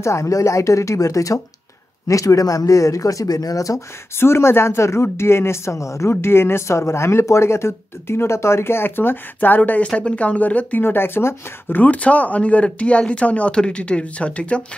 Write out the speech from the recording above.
हामीले अहिले आइटरेटिभ हेर्दैछौँ, नेक्स्ट भिडियोमा हामीले रिकर्सिभ हेर्नेवाला छौँ। सुरुमा जान्छ रुट डिएनएससँग, root DNS server. हामीले पढेका थियौँ तिनवटा तरिका, एक्चुअलमा चारवटा, यसलाई पनि काउन्ट गरेर तिनवटा एक्चुअलमा रुट छ, अनि गएर टिएलडी छ, अनि अथोरिटेटिभ छ, ठिक छ।